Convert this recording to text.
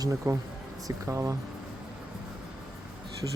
Цікаво. Що ж.